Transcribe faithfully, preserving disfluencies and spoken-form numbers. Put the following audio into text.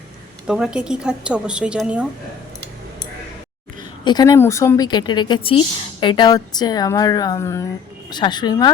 তোমরা কে কী খাচ্ছ অবশ্যই জানিও। এখানে মুসম্বি কেটে রেখেছি, এটা হচ্ছে আমার শাশুড়ি মা।